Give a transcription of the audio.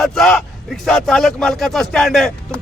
रिक्षा चालक मालकाचा स्टँड आहे.